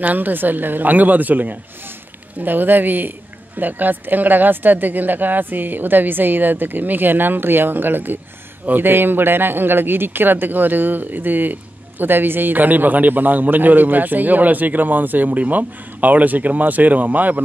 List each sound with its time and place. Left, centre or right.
0.0 s a man's voice: right